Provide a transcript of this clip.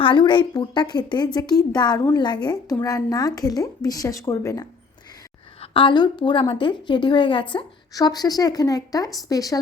আলুর এই পুরটা খেতে যে কি দারুণ লাগে, তোমরা না খেলে বিশ্বাস করবে না। আলুর পুর আমাদের রেডি হয়ে গেছে। সবশেষে এখানে একটা স্পেশাল।